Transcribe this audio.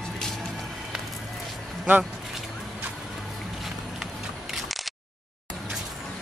No.